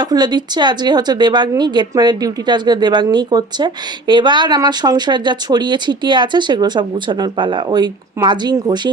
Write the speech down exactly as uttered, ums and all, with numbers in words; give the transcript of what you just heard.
খুলে দিচ্ছে আজকে হচ্ছে দেবাগ্নি, গেটম্যানের ডিউটিটা আজকে দেবাগ্নিই করছে। এবার আমার সংসারের যা ছড়িয়ে ছিটিয়ে আছে সেগুলো সব গুছানোর পালা, ওই মাজিং ঘষিং।